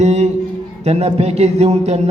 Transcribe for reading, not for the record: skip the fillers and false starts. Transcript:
त्यांना पॅकेज देऊन त्यांना.